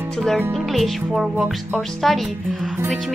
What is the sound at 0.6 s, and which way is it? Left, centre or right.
Music, centre.